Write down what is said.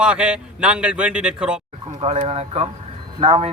நாங்கள் வேண்டி நிற்கிறோம். காலை வணக்கம். நாம்.